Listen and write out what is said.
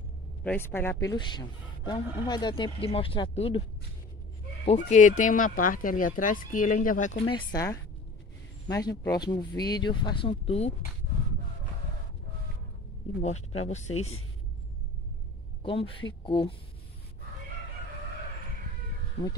Para espalhar pelo chão. Então não vai dar tempo de mostrar tudo, porque tem uma parte ali atrás que ele ainda vai começar. Mas no próximo vídeo eu faço um tour e mostro para vocês como ficou. Muito